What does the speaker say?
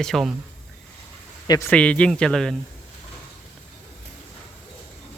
ชม FC ยิ่งเจริญ